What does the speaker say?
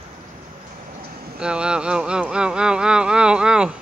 เอาเอาเอาเอาเอาเอาเอาเอาเอา